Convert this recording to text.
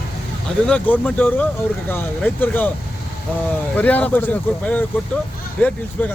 ಅದರಿಂದ ಗೌರ್ಮೆಂಟ್ ಅವರು ಅವ್ರಿಗೆ ರೈತರಿಗೆ ಪರಿಹಾರ compensation ಪರಿಹಾರ ಕೊಟ್ಟು ರೇಟ್ ಇಳಿಸ್ಬೇಕು.